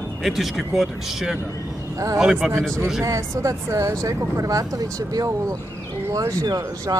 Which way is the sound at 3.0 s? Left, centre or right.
Right.